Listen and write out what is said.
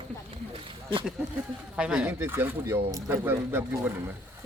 ใครมา ได้ยินแต่เสียงผู้เดียวแบบอยู่วันนี้ไหม